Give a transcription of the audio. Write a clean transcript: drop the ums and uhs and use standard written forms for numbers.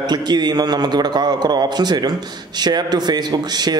Click ചെയ്ത് കഴിയുമ്പം നമുക്കിവിടെ കുറേ ഓപ്ഷൻസ് വരും. Share to Facebook,